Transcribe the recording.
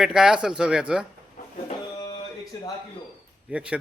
Weight काय असेल sir याचं? त्याचं 110 किलो. 100.